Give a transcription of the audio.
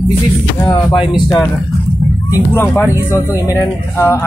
This is by Mr. Tinku Rongphar. He is also eminent.